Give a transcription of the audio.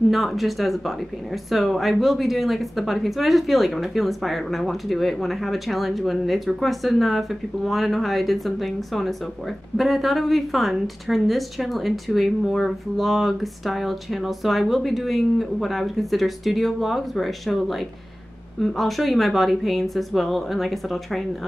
Not just as a body painter. So I will be doing, like I said, the body paints when I just feel like it, when I feel inspired, when I want to do it, when I have a challenge, when it's requested enough, if people want to know how I did something, so on and so forth. But I thought it would be fun to turn this channel into a more vlog style channel. So I will be doing what I would consider studio vlogs, where I show like, I'll show you my body paints as well, and like I said, I'll try and